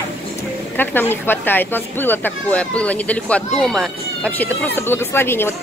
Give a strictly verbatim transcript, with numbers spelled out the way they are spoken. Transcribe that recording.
Как нам не хватает. У нас было такое, было недалеко от дома. Вообще, это просто благословение. Вот.